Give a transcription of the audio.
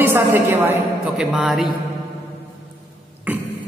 સાથે કહેવાય? તો કે મારી.